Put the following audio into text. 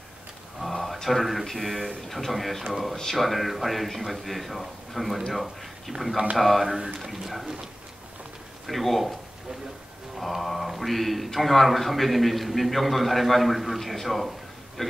저를 이렇게 초청해서 시간을 할애해 주신 것에 대해서 우선 먼저 깊은 감사를 드립니다. 그리고 우리 존경하는 우리 선배님인 민병돈 사령관님을 비롯해서 여기